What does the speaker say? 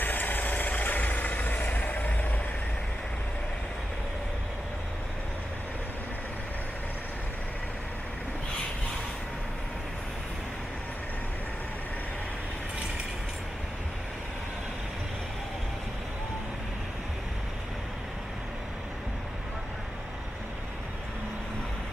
(no speech)